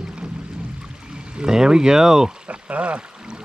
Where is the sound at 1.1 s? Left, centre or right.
Right.